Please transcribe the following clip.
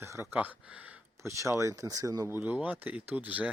Роках почали інтенсивно будувати, і тут вже.